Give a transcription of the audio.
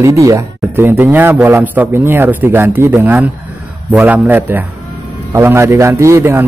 LED ya. Itu intinya bohlam stop ini harus diganti dengan bohlam LED ya. Kalau nggak diganti dengan